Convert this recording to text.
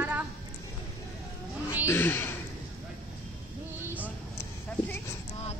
19, 20।